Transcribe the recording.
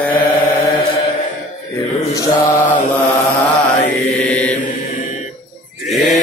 Yerushalayim.